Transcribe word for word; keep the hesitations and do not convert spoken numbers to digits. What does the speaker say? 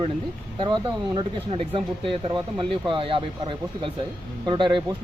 పడింది. తర్వాత నోటిఫికేషన్ అంటే ఎగ్జామ్ పూర్తయ్యే తర్వాత మళ్ళీ ఒక యాభై అరవై పోస్టులు కలిసాయి. ఒక నూట ఇరవై పోస్టులు.